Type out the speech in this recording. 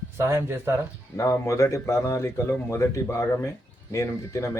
సహాయం చేస్తారా? నా మొదటి ప్రణాళికలో మొదటి భాగమే నేను పెట్టిన.